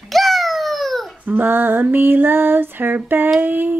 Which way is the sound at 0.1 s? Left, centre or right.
Centre.